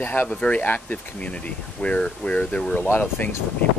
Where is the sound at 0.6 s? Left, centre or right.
Left.